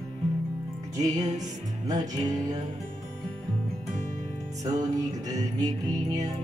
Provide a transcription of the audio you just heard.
Gdzie jest nadzieja, co nigdy nie ginie?